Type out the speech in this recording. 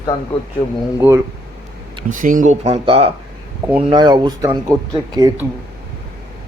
অবস্থান করছে মঙ্গল, সিংহ ফাঁকা, কন্যায় অবস্থান করছে কেতু।